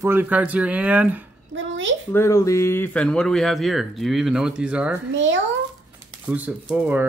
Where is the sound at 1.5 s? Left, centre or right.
Right.